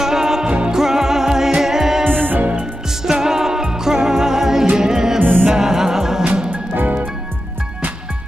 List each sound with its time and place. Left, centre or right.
0.0 s music: centre
2.0 s music: right
2.6 s music: centre
5.2 s music: right
5.5 s music: centre
6.5 s music: right